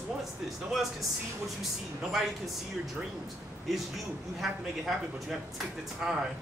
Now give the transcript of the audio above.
Wants this. No one else can see what you see. Nobody can see your dreams. It's you. You have to make it happen, but you have to take the time.